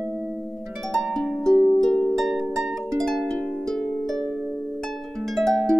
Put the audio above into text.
(no speech)